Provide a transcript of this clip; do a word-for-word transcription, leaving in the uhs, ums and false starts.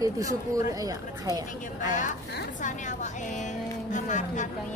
Disyukuri ya kayak kayak. Kersane awake.